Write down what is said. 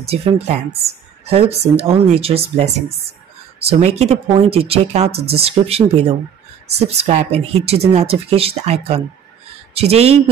Different plants, herbs and all nature's blessings. So make it a point to check out the description below, subscribe and hit to the notification icon. Today we